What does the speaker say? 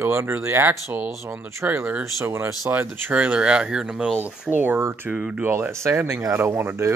Go under the axles on the trailer, so when I slide the trailer out here in the middle of the floor to do all that sanding I don't want to do,